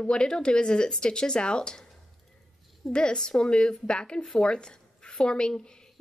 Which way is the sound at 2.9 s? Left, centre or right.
Left.